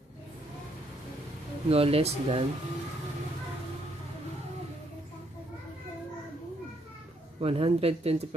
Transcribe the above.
No less than 120.